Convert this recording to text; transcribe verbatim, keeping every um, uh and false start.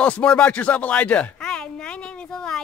Tell us more about yourself, Elijah. Hi, my name is Elijah.